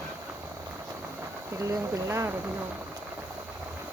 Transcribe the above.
เป็นเรื่องเป็นราวแล้วพี่น้อง